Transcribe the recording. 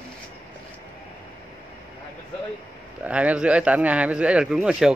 2,5 m, tán ngang 2,5 m là đúng là chiều.